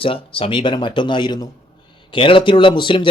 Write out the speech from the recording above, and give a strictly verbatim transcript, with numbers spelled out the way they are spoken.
സമീപനം മറ്റൊന്നായിരുന്നു. കേരളത്തിലുള്ള മുസ്ലിം.